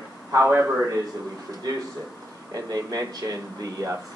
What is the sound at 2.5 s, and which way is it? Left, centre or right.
Speech, right.